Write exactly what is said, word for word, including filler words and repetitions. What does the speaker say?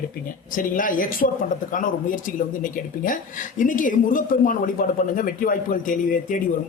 எடுப்பீங்க, சரிங்களா? எக்ஸ்போர்ட் பண்ணுறதுக்கான ஒரு முயற்சிகளை வந்து இன்னைக்கு எடுப்பீங்க. இன்னைக்கு முருகப்பெருமான் வழிபாடு பண்ணுங்க, வெற்றி வாய்ப்புகள் தேடி தேடி வரும்.